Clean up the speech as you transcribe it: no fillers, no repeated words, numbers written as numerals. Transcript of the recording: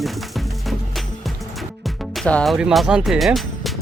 자, 우리 마산팀.